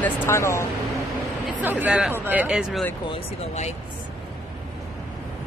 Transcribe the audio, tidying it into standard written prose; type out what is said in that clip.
This tunnel. It's so beautiful though. It is really cool. You see the lights.